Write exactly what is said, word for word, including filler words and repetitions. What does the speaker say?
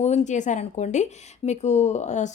Moving చేశారనుకోండి మీకు.